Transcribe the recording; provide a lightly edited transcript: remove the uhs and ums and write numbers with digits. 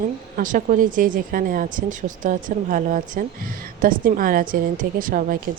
আশা করি যে যেখানে আছেন সুস্থ আছেন, ভালো আছেন। তাসনিম আরা চ্যানেল থেকে সবাইকে।